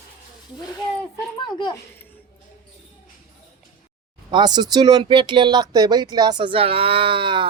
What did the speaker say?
Sir माग. असं चुलवून पेटलेलं लागतंय, बघितलं असं जाळा.